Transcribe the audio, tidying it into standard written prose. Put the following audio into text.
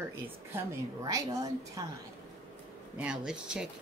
Is coming right on time. Now let's check.